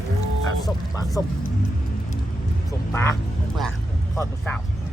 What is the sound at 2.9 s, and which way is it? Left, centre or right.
Speech, centre.